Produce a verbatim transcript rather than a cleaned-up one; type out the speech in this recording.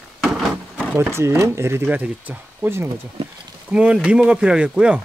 멋진 엘이디가 되겠죠. 꽂이는 거죠. 그러면 리머가 필요하겠고요.